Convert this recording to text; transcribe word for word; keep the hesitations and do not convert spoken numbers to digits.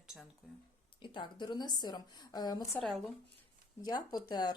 Начинкою. І так, деруни з сиром. Е, моцареллу я потерла.